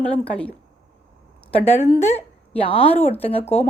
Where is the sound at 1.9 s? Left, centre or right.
Left.